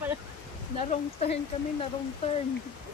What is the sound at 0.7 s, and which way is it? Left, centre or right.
Speech, left.